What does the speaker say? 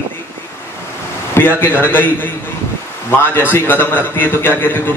पिया के घर गई, मां जैसे ही कदम रखती है तो क्या कहती, तू?